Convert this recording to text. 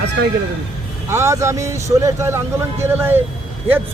आज काय केलं तुम्ही? आज आम्ही शोले स्टाईल आंदोलन केलेलं आहे. हे.